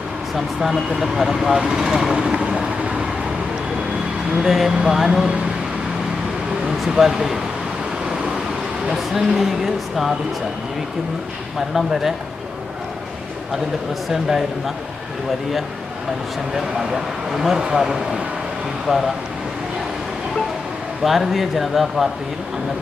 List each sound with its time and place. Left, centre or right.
0.3 s speech: centre
2.1 s vehicle: right
4.4 s speech: centre
6.8 s speech: centre
8.9 s speech: centre
14.1 s speech: centre
16.6 s speech: centre
21.0 s speech: centre